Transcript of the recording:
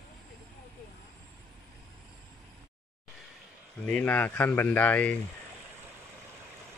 นี้หน้าขั้นบันได